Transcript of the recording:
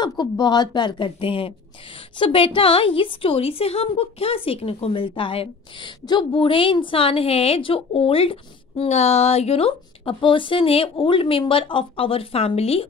आपको बहुत प्यार करते हैं। सो बेटा, ये स्टोरी से हमको क्या सीखने को मिलता है? जो बूढ़े इंसान है, जो old person है, old member of our family.